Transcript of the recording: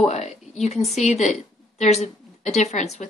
You can see that there's a difference with